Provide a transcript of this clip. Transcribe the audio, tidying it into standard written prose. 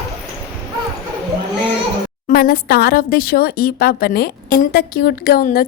మన star of the show ఈ పాపనే. ఎంత క్యూట్గా ఉందో.